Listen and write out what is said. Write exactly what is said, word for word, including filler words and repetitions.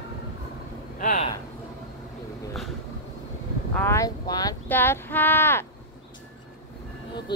Ah! Here we go. I want that hat.